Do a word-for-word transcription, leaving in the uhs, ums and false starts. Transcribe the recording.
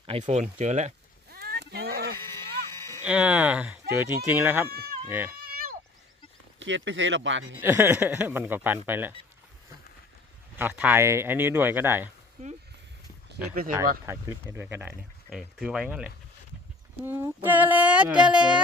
iPhone เจอแล้ว อ่าเจอจริง ๆ แล้วครับเนี่ย เครียดไปเสระบาดนี่ มันก็ปันไปแล้ว อ่ะถ่ายไอ้นี้ด้วยก็ได้ เครียดไปเสวะ ถ่ายถ่ายคลิปให้ด้วยก็ได้เนี่ยเออถือไว้งั้นแหละ เจอแล้วเจอแล้ว